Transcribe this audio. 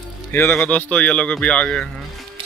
ये देखो दोस्तों, ये लोग भी आ गए हैं।